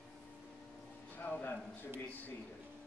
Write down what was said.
Tell them to be seated.